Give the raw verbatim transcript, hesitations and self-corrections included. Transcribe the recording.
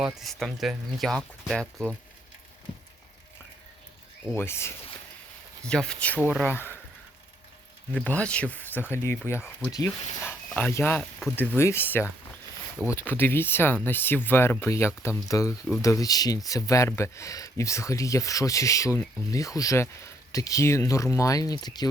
Там, де м'яко, тепло. Ось. Я вчора не бачив взагалі, бо я хворів, а я подивився. От подивіться на ці верби, як там вдалечінь, це верби. І взагалі я в шоці, що у них уже такі нормальні такі.